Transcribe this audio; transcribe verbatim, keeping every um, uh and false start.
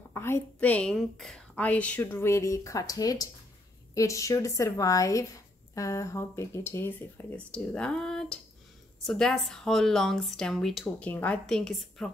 I think I should really cut it. It should survive. Uh, how big it is if I just do that. So that's how long stem we're talking. I think it's